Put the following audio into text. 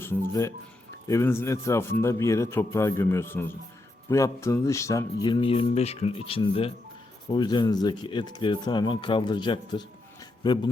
Ve evinizin etrafında bir yere toprağa gömüyorsunuz. Bu yaptığınız işlem 20-25 gün içinde o üzerinizdeki etkileri tamamen kaldıracaktır. Ve bunu